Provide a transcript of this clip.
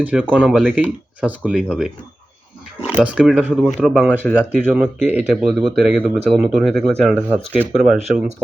ক number লিখেই search করলেই হবে। তো আজকে ভিডিওটা শুধুমাত্র বাংলাদেশের জাতির জনককে এটা বলে দেবো। এর আগে তোমরা চ্যানেল নতুন হয়ে থাকলে চ্যানেলটা সাবস্ক্রাইব করে বা।